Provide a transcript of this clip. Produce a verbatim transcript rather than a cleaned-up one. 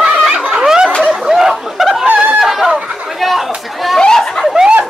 Regarde.